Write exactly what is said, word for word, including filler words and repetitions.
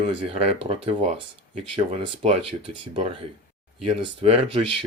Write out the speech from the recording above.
Зіграє проти вас, якщо ви не сплачуєте ці борги. Я не стверджую, що